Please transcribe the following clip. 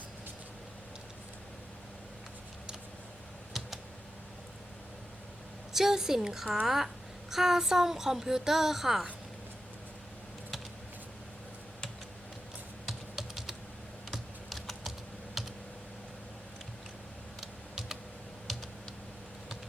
ชื่อสินค้า ค่าซ่อมคอมพิวเตอร์ค่ะ